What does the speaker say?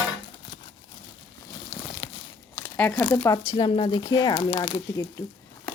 এক হাতে পাচ্ছিলাম না দেখে আমি আগে থেকে একটু।